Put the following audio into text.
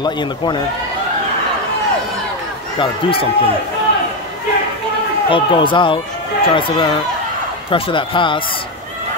Let you in the corner. Gotta do something. Hope goes out, tries to pressure that pass.